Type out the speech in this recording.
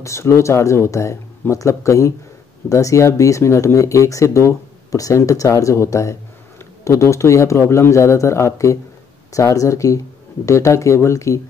Slow charge होता है, मतलब कहीं 10 या 20 मिनट में 1 से 2% चार्ज होता है। तो दोस्तों, यह प्रॉब्लम ज़्यादातर आपके चार्जर की, डेटा केबल की।